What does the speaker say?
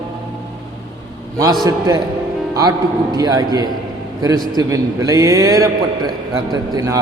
மாசற்ற ஆட்டுக்குட்டியாகிய கிறிஸ்துவின் விலையேறப்பட்ட இரத்தத்தினால்.